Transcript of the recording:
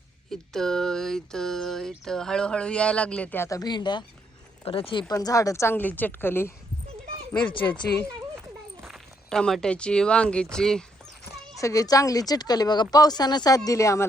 इथं इथं इथं हळूहळू यायला लागले ते आता भेंड्या. परत ही पण झाडं चांगली चटकली, मिरच्याची, टमाट्याची, वांग्याची, सगळी चांगली चिटकली बघा. पावसानं साथ दिली आम्हाला.